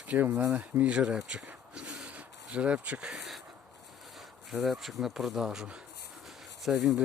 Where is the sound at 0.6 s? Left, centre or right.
Centre.